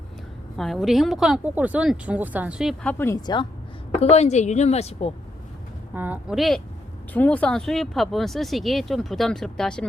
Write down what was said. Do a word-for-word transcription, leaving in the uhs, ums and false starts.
어, 우리 행복한 꽃그릇은 중국산 수입 화분이죠. 그거 이제 유념하시고, 어, 우리 중국산 수입 화분 쓰시기 좀 부담스럽다 하시는.